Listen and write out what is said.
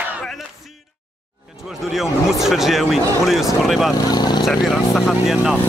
وعلى السينما. كنتواجدوا اليوم بالمستشفى الجهوي مولاي يوسف الرباط، التعبير عن السخط ديالنا.